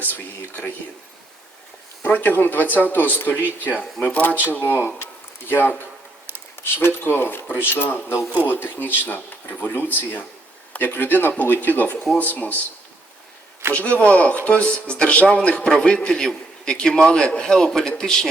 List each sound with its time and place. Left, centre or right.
2.0 s speech: left
4.6 s speech: left
13.7 s speech: left